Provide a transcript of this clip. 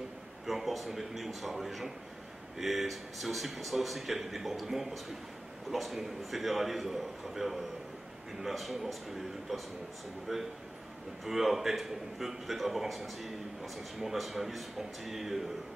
Peu importe son ethnie ou sa religion. Et c'est aussi pour ça aussi qu'il y a des débordements, parce que lorsqu'on fédéralise à travers une nation, lorsque les résultats sont mauvais, on peut peut-être avoir un sentiment nationaliste anti.